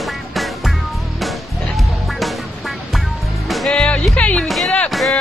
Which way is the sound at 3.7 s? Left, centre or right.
Centre.